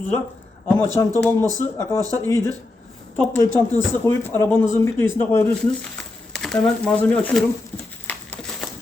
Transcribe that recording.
Lira. Ama çantalı olması arkadaşlar iyidir. Toplayıp çantanızı koyup arabanızın bir kıyısına koyabilirsiniz. Hemen malzemeyi açıyorum.